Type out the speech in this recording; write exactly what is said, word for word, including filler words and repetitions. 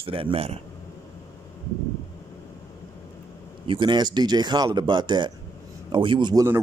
For that matter. You can ask D J Khaled about that. Oh, he was willing to